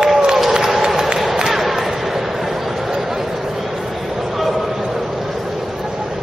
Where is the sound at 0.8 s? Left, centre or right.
Centre.